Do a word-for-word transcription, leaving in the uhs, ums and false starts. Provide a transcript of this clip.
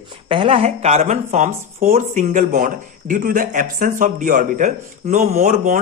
पहला है carbon forms four single bond due to the absence of d orbital, no more bond.